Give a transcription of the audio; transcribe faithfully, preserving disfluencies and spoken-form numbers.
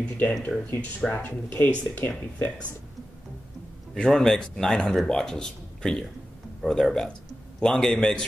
Dent or a huge scratch in the case that can't be fixed. Journe makes nine hundred watches per year, or thereabouts. Lange makes